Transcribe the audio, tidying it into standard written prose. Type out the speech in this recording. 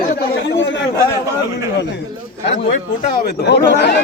আরে দই ফোটা হবে তো।